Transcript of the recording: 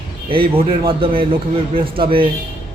এই ভোটের মাধ্যমে লক্ষ্মীপুর প্রেস ক্লাবে।